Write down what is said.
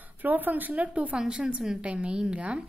Float ఫంక్షన్లో two functions ఉంటాయి మెయిన్గా.